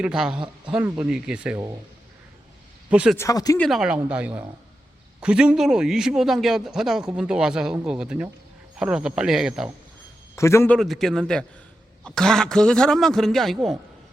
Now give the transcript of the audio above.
다 하는 분이 계세요. 벌써 차가 튕겨나가려고 한다 이거요. 그 정도로 25단계 하다가 그분도 와서 한 거거든요. 하루라도 빨리 해야겠다고. 그 정도로 느꼈는데 그 사람만 그런 게 아니고.